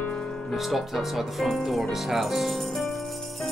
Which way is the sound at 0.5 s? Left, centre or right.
Centre.